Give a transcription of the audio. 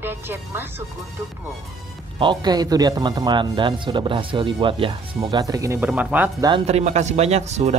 Chat masuk untukmu. Oke, itu dia teman-teman, dan sudah berhasil dibuat ya. Semoga trik ini bermanfaat dan terima kasih banyak sudah.